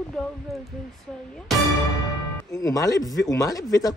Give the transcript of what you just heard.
Ou maledve, ou maledve tankou.